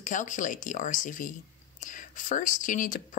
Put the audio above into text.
Calculate the RCV. First, you need the